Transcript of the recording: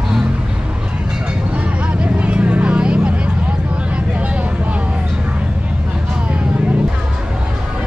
The tree inside, but it's also have lots of.